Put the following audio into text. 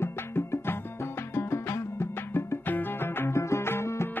(no speech)